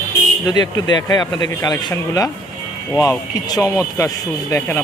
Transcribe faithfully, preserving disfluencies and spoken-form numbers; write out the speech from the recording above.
যদি একটু দেখাই আপনাদেরকে কালেকশনগুলো। ওয়াও, কি চমৎকার শুজ দেখেন।